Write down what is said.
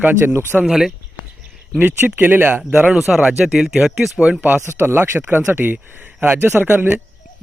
पिकांचे नुकसान झाले. निश्चित केलेल्या दरानुसार राज्यातील 33.65 लाख शेतकऱ्यांसाठी राज्य सरकारने.